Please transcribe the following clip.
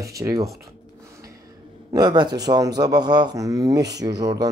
Fikri yoxdur. Növbəti sualımıza baxaq. Monsieur Jordan.